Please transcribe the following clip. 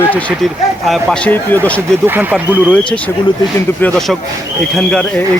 রয়েছে সেটির পাশেই প্রিয় দর্শক যে দোকানপাটগুলো রয়েছে সেগুলোতেই কিন্তু প্রিয় দর্শক এখানকার।